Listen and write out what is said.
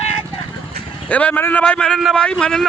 এ ভাই মারেন না ভাই, মারেন না ভাই, মারেন না।